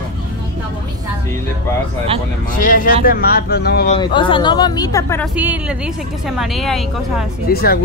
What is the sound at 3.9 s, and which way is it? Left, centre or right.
Speech, centre.